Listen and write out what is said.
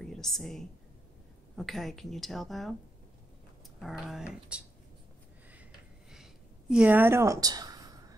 You to see. Okay, can you tell though? All right. Yeah, I don't.